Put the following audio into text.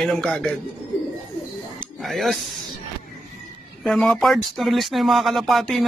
Inom kagad. Ayos. Yan mga pards, na-release na yung mga kalapati.